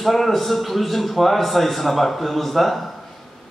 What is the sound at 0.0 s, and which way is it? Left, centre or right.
Speech, centre.